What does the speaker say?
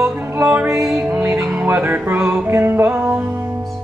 Glory, leaving weathered broken bones.